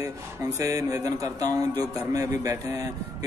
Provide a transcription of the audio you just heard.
उनसे निवेदन करता हूँ जो घर में अभी बैठे हैं।